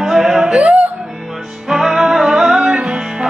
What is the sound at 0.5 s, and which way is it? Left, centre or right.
Music, right.